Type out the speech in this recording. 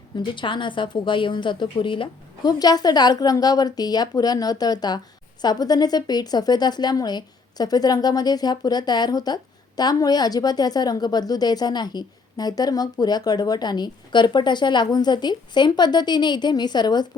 म्हणजे छान असा फुगा येऊन जातो पुरीला. खूप जास्त डार्क रंगावरती या पुऱ्या न तळता साबुदाण्याचं पीठ सफेद असल्यामुळे सफेद रंगामध्येच ह्या पुऱ्या तयार होतात, त्यामुळे अजिबात याचा रंग बदलू द्यायचा नाही, नाहीतर मग पुऱ्या कडवट आणि करपट अशा लागून जातील. सेम पद्धतीने इथे मी सर्वच